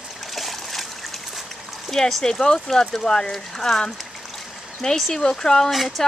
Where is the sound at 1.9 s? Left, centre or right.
Centre.